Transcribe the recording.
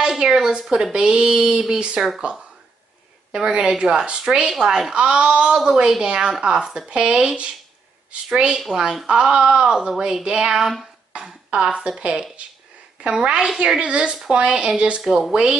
Here, let's put a baby circle. Then we're going to draw a straight line all the way down off the page. Straight line all the way down off the page. Come right here to this point and just go way